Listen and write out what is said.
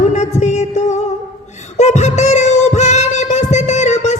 येतो. उभा तर उभा आणि बसे तर.